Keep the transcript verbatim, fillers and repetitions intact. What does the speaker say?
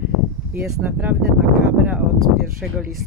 Jest naprawdę makabra od pierwszego listopada.